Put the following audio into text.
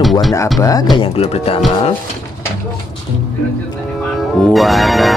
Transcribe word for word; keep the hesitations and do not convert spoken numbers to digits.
Warna apakah yang keluar pertama? Warna.